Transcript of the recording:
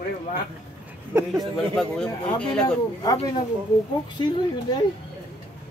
Abi na kukok sino yun ay.